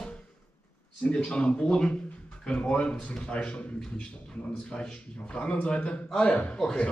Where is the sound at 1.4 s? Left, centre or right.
Left.